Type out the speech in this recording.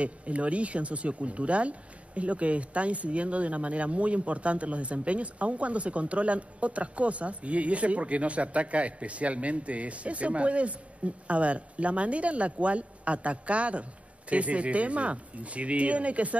El origen sociocultural es lo que está incidiendo de una manera muy importante en los desempeños, aun cuando se controlan otras cosas. ¿Y eso es porque no se ataca especialmente ese tema? Eso puedes, a ver, la manera en la cual atacar ese tema tiene que ser.